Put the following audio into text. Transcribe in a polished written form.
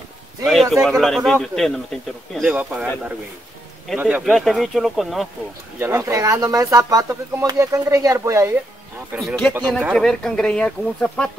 Sí, yo sé que voy a hablar en bien de usted, no me está interrumpiendo. Le va a pagar, Darwin. Yo a este bicho lo conozco. Entregándome el zapato que como si a cangrejear voy a ir. Ah, pero ¿y qué tiene que ver cangrejear con un zapato?